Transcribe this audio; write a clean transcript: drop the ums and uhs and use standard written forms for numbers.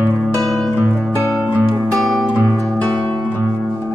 (no speech)